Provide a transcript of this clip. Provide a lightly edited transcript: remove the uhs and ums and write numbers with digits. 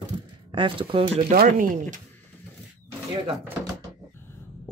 I have to close the door, Mimi. Here we go.